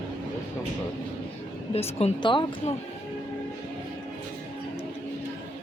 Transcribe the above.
Безконтактно.